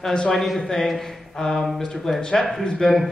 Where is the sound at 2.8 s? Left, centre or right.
Left.